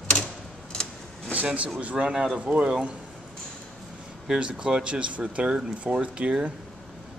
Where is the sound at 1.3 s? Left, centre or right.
Right.